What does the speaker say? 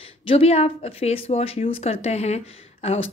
जो भी आप face wash use करते हैं उसका।